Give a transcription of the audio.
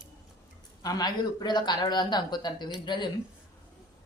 ಆ ಮ್ಯಾಗಿಲಿ ಉಪ್ಪಿರಲ್ಲ, ಖಾರ ಇರಲ್ಲ ಅಂತ ಅನ್ಕೋತಾ ಇರ್ತೀವಿ. ಇದರಲ್ಲಿ.